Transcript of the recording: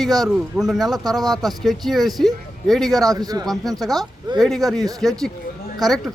గారు 2 నెలల తర్వాత స్కెచ్ వేసి ఏడీ గారి ఆఫీసుకు పంపించగా ఏడీ గారు ఈ స్కెచ్ కరెక్ట్.